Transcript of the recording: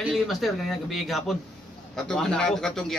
Master, kanina gabi gahapon. Katong Wala ako. Katong.